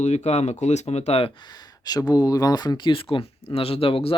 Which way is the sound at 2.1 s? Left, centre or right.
Left.